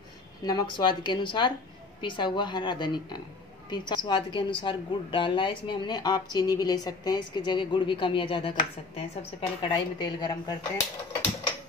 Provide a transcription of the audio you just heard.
नमक स्वाद के अनुसार, पिसा हुआ हरा धनिया, पिसा स्वाद के अनुसार गुड़ डालना है इसमें हमने। आप चीनी भी ले सकते हैं, इसकी जगह गुड़ भी कम या ज़्यादा कर सकते हैं। सबसे पहले कढ़ाई में तेल गरम करते हैं।